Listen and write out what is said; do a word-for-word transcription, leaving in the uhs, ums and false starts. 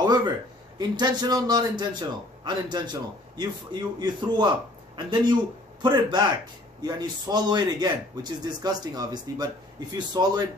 However, intentional, not intentional, unintentional, you, you, you threw up and then you put it back and you swallow it again, which is disgusting obviously, but if you swallow it.